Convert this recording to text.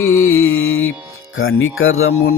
కనికరము.